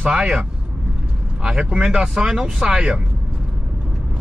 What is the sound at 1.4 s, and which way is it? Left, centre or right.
Speech, right.